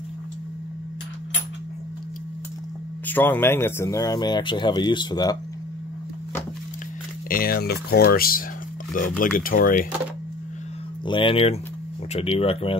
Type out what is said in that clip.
Strong magnets in there. I may actually have a use for that. And of course, the obligatory lanyard, which I do recommend.